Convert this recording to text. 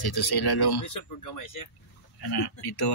Dito sa ilalom. Ana, dito.